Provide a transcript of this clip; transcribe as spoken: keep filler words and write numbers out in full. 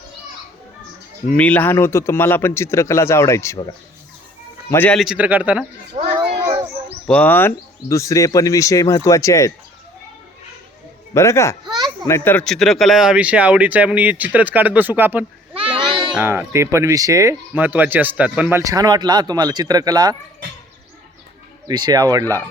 मी लहान होतो तर मला पण चित्रकलाच आवडायची बघा. मजा आली चित्र काढताना. पण दुसरे पण विषय महत्त्वाचे आहेत बरं का? नाहीतर चित्रकला हा विषय आवडीचा आहे म्हणून हे चित्रच काढत बसू का आपण? हां, ते पण विषय महत्त्वाचे असतात. पण मला छान वाटला हा, तुम्हाला चित्रकला विषय आवडला.